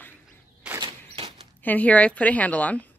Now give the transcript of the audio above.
And here I've put a handle on.